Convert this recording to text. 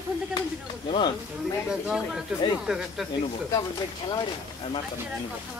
যেমন এই এনুবো। আর মারতাম না, এনুবো।